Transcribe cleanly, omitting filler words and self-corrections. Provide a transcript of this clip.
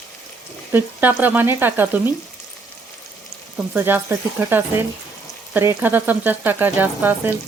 तिखटाप्रमाणे टाका तुम्ही. तुमचं जास्त तिखट असेल तर एखादा चमचाच टाका, जास्त असेल.